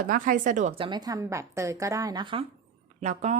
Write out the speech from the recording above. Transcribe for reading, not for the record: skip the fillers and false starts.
ว่าใครสะดวกจะไม่ทำแบบเตยก็ได้นะคะ แล้วก็